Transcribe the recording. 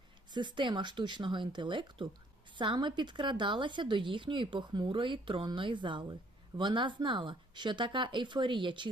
Система штучного інтелекту саме підкрадалася до їхньої похмурої тронної зали. Вона знала, що така ейфорія.